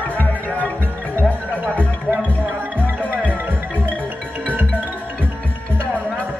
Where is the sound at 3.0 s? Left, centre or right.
Left.